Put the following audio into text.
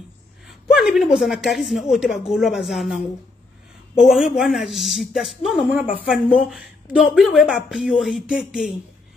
Mpo ani bino bozala na charisme oyo te, Bagaulois bazala Nango, bawario boa na agitation. Non, namona bafani bon, donc bino boyeba priorité te.